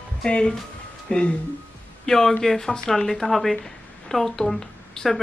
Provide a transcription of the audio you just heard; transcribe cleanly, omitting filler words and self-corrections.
Hej. Hej. Jag fastnade lite här vid datorn. Sebbe.